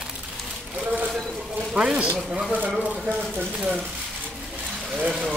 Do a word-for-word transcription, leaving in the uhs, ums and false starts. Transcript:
Reyes. Que no sea saludo, que sea despedida. Eso.